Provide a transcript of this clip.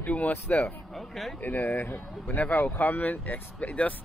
Do more stuff. Okay. And whenever I will come in, expect just.